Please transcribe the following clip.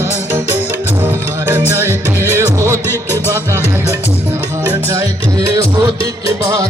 তাহার চাইতে অধিক বাঁকা, তাহার চাইতে অধিক বাঁকা।